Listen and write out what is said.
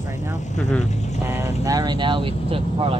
Right now. And now right now we took apart.